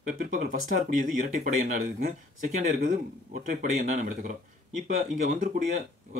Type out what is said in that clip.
இப்போ பிற்பகல் ஃபர்ஸ்ட்டாக இருக்கக்கூடியது இரட்டைப்படை என்ன எழுதுங்க, செகண்டாக இருக்கிறது ஒற்றைப்படை என்ன நம்ம எடுத்துக்கிறோம். இப்போ இங்கே வந்துருக்கூடிய